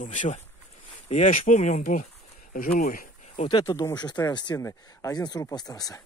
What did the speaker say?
Все. Я еще помню, он был жилой. Вот этот дом еще стоял стены, один сруб остался.